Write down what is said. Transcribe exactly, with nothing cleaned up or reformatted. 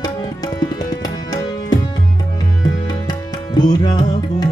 बुरा।